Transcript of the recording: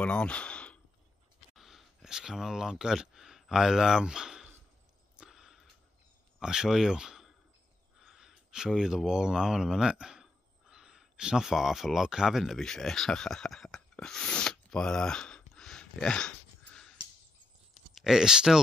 On. It's coming along good. I'll show you the wall now in a minute. It's not far off a log cabin, to be fair. But yeah, it is still.